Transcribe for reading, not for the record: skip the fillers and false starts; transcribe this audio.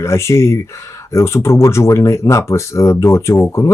А ще й супроводжувальний напис до цього конверту.